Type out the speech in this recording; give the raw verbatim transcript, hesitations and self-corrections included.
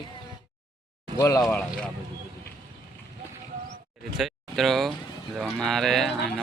ગોલાવાળા આ બધું બધું. મિત્રો, જો અમારે.